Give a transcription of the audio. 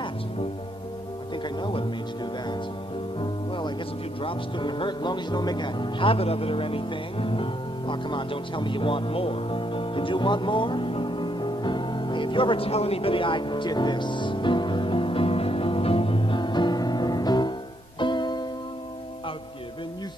I think I know what made you do that. Well, I guess a few drops couldn't hurt, long as you don't make a habit of it or anything. Oh, come on, don't tell me you want more. You do want more? Hey, if you ever tell anybody I did this. I've given you